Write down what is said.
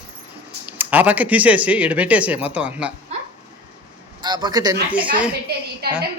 ఆ పక్క తీసేసి ఇటు పెట్టేసి మొత్తం అంటున్నా. ఆ పక్క అన్ని తీసి. పెట్టేది ఇటు అడ్డం.